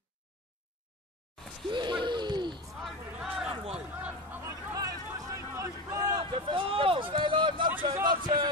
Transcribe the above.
Stay alive, no turn, no turn.